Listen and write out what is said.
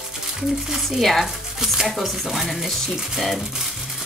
I think it's Misty, yeah, because Speckles is the one in the sheep bed.